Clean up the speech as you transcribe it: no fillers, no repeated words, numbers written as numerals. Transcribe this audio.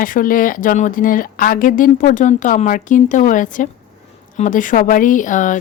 আসলে জন্মদিনের আগের দিন পর্যন্ত আমার কিনতে হয়েছে। আমাদের সবারই।